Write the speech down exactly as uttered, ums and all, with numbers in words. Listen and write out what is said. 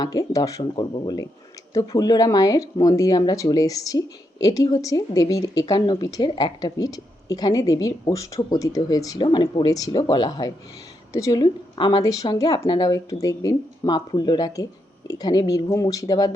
মাকে দর্শন করব বলে। তো ফুল্লরা মায়ের মন্দিরে আমরা চলে এসেছি। এটি হচ্ছে দেবীর একান্ন পীঠের একটা পীঠ। এখানে দেবীর ওষ্ঠ পতিত হয়েছিল, মানে পড়েছিল বলা হয়। তো চলুন আমাদের সঙ্গে আপনারাও একটু দেখবেন মা ফুল্লরাকে। এখানে বীরভূম মুর্শিদাবাদ।